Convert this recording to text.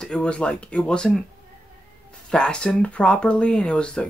It was like, it wasn't fastened properly, and it was